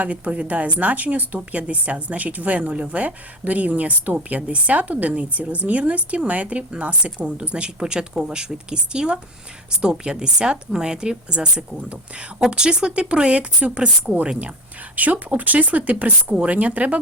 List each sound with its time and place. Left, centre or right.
0.0 s a woman's voice: right
12.4 s a woman's voice: centre
14.9 s a woman's voice: right